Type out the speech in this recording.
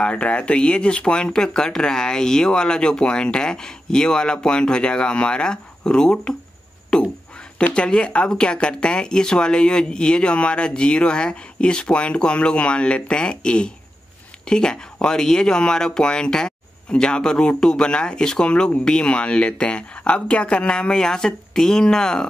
काट रहा है। तो ये जिस पॉइंट पे कट रहा है, ये वाला जो पॉइंट है, ये वाला पॉइंट हो जाएगा हमारा √2। तो चलिए अब क्या करते हैं, इस वाले ये जो हमारा 0 है, इस पॉइंट को हम लोग मान लेते हैं ए, ठीक है। और ये जो हमारा पॉइंट है जहाँ पर √2 बना है, इसको हम लोग बी मान लेते हैं। अब क्या करना है, हमें यहाँ से तीन